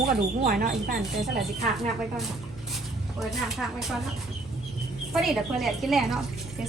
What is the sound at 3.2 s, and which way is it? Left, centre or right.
Speech, centre.